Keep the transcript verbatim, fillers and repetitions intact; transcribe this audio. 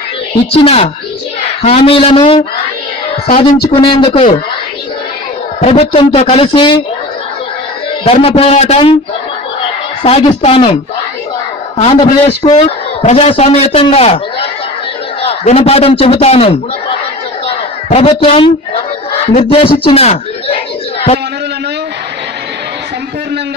ఇచ్చిన హామీలను సాధించుకునేందుకు ప్రభుత్వంతో కలిసి ధర్మ పోరాటం సాగిస్తాను. ఆంధ్రప్రదేశ్కు ప్రజాస్వామ్యయుతంగా గుణపాఠం చెబుతాను. ప్రభుత్వం నిర్దేశించిన వనరులను సంపూర్ణంగా.